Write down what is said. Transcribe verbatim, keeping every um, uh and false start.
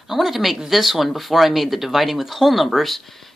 I wanted to make this one before I made the dividing with whole numbers.